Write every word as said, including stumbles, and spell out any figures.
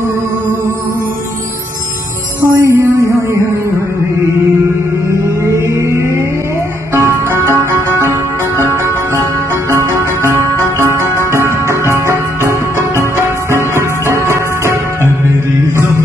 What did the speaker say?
ओए ओए ओए ओए।